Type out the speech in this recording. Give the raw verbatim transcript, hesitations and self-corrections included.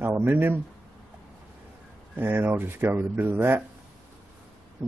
Aluminium, and I'll just go with a bit of that.